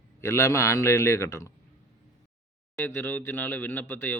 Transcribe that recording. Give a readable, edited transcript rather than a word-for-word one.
எல்லாமே ஆன்லைன்லேயே கட்டணும். 2024 விண்ணப்பத்தை.